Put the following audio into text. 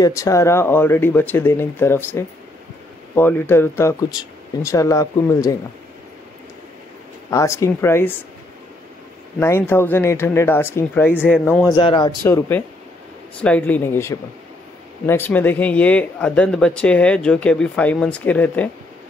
अच्छा आ रहा ऑलरेडी बच्चे देने की तरफ से, पौ लीटर उतना कुछ इंशाल्लाह आपको मिल जाएगा। Asking price 9,800 asking price है, 9,800 रुपये, slightly negotiable. Next में देखें ये अदंत बच्चे हैं जो कि अभी 5 मंथ्स के रहते हैं।